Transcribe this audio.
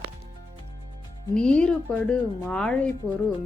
நீறுபடு மாழைபொரு.